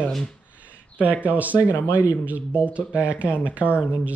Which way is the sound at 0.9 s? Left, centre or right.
Right.